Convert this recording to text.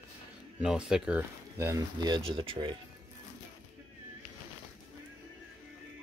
No thicker than the edge of the tray.